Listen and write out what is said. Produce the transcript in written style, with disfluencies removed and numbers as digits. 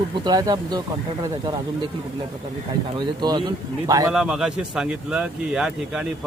पुतळ्याचा जो कॉन्ट्रॅक्टर आहे त्याच्यावर अजून देखील कुठल्या प्रकारची काही कारवाई नाही. तो अजून मी तुम्हाला मगाशीच सांगितलं की या ठिकाणी.